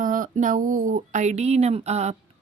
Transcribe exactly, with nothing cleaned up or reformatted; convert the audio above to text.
ನಾವು I D ನಮ್ಮ.